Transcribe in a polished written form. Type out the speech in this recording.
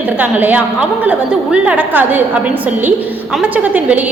இருக்காங்க இல்லையா, அவங்கள வந்து உள்ளடக்காது அப்படின்னு சொல்லி அமைச்சகத்தின்.